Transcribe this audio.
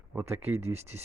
Отакий 200.